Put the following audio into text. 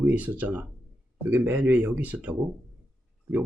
위에 있었잖아. 여기 맨 위에 여기 있었다고?